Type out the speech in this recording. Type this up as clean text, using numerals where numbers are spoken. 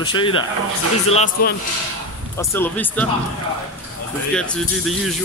Show you that. So this is the last one, Hasta la vista. Don't forget to do the usual.